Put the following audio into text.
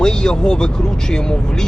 Ми його викручуємо.